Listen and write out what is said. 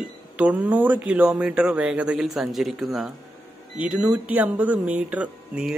90 kilometre വേഗതയിൽ സഞ്ചരിക്കുന്ന 250 metre.